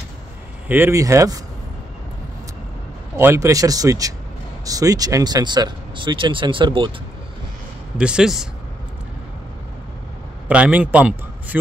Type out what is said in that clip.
Here we have oil pressure switch and sensor, switch and sensor both. This is priming pump, fuel.